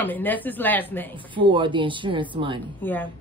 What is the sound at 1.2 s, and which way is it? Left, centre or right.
Speech, centre.